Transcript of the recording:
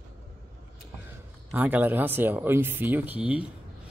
Ah, galera, já sei, ó. Eu enfio aqui.